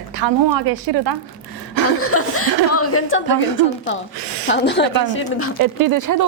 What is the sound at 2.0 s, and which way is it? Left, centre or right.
Speech, left.